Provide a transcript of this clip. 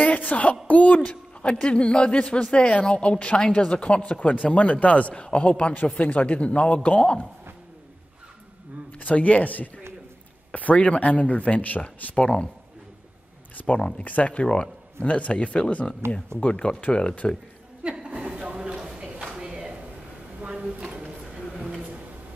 It's oh, good. I didn't know this was there, and I'll change as a consequence. And when it does, a whole bunch of things I didn't know are gone. So yes, freedom and an adventure. Spot on. Spot on. Exactly right. And that's how you feel, isn't it? Yeah, good. Got 2 out of 2. The domino effect where one heals and then there's